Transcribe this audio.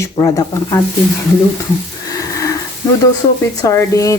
Product ang ating luto. Noodle soup with sardine.